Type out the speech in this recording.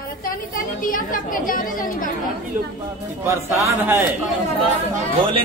तनी तनी दिया सबके ज्यादा जानी बात। प्रसाद है भोले।